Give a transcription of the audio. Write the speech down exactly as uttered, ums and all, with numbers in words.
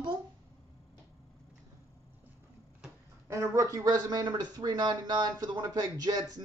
And a rookie resume number to three ninety-nine for the Winnipeg Jets,